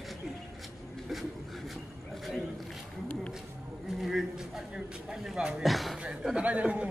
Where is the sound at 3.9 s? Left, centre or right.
Centre.